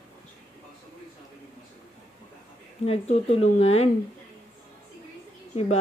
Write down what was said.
Nagtutulungan. Diba?